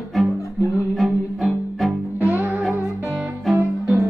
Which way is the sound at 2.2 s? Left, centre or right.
Right.